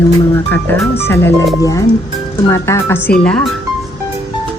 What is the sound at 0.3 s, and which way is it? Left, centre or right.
Speech, centre.